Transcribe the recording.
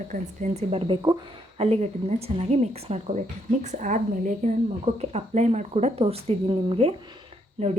Consistency ಬರಬೇಕು. ಅಲ್ಲಿಗಟ್ಟದನ್ನ ಚೆನ್ನಾಗಿ mix ಮಾಡ್ಕೋಬೇಕು. ಮಿಕ್ಸ್ ಆದಮೇಲೆ ಈಗ ನಾನು ಮುಖಕ್ಕೆ ಅಪ್ಲೈ ಮಾಡಿ ಕೂಡ ತೋರಿಸ್ತಿದ್ದೀನಿ ನಿಮಗೆ ನೋಡಿ.